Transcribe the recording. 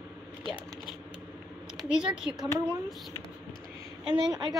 Yeah. These are cucumber ones. And then I got